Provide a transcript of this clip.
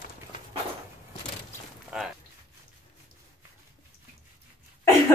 Alright.